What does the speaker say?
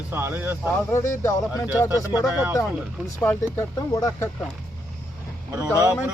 Already development charges కూడా కట్టామండి. Municipality కట్టాం, కూడా కట్టాం. మరి. గవర్నమెంట్.